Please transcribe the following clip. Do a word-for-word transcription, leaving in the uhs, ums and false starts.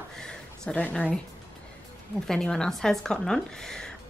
So I don't know if anyone else has Cotton On.